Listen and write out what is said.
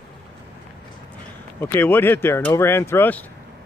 Okay, what hit there? An overhand thrust?